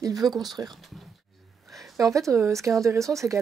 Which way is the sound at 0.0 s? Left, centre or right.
Right.